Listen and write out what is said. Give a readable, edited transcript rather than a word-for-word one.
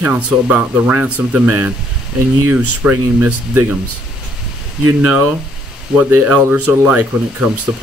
Council about the ransom demand and you springing Miss Diggums. You know what the elders are like when it comes to